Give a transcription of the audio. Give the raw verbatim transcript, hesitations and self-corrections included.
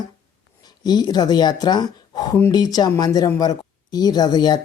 ఈ రథయాత్ర గుండిచా మందిరం వరకు ఈ రథయాత్ర.